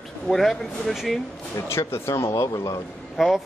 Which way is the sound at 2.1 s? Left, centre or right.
Left.